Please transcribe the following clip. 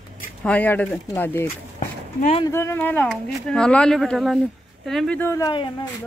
हाँ यार, ला दे एक। मैं दोनों मैं लाऊंगी। हाँ, ला लो बेटा, ला लो। तेने भी दो लाए हैं, मैं भी।